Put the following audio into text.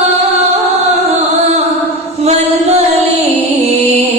वलवले।